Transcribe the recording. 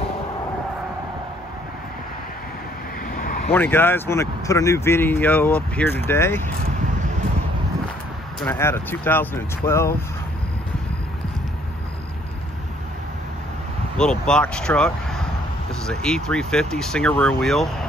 Morning, guys. Want to put a new video up here today. Gonna add a 2012 little box truck. This is an E350 single rear wheel.